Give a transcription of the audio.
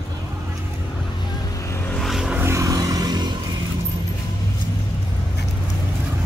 (no speech)